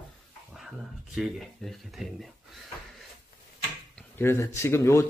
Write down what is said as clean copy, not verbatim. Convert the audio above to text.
하나 길게 이렇게 돼 있네요. 그래서 지금 요